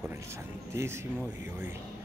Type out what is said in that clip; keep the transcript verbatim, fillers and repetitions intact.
Con el Santísimo y hoy.